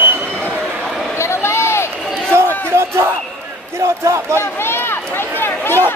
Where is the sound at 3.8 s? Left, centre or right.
Right.